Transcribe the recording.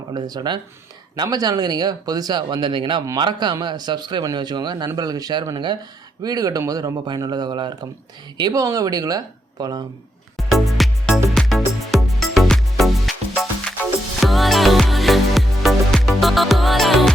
அப்படின்னு சொல்கிறேன். நம்ம சேனலுக்கு நீங்கள் புதுசாக வந்திருந்தீங்கன்னா மறக்காமல் சப்ஸ்கிரைப் பண்ணி வச்சுக்கோங்க. நண்பர்களுக்கு ஷேர் பண்ணுங்கள். வீடு கட்டும்போது ரொம்ப பயனுள்ள தகவலாக இருக்கும். இப்போ உங்கள் வீடியோக்குள்ளே போகலாம்.